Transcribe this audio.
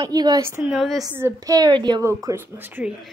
Want you guys to know this is a parody of Oh Christmas Tree.